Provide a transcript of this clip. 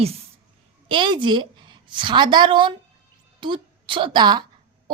এই যে সাধারণ তুচ্ছতা।